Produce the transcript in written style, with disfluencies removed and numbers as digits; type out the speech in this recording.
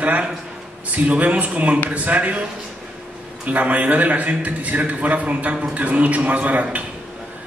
Si lo vemos como empresario, la mayoría de la gente quisiera que fuera frontal porque es mucho más barato.